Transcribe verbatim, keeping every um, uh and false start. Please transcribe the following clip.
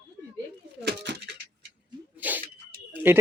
এটা।